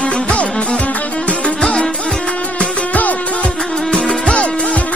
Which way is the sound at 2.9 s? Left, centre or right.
Left.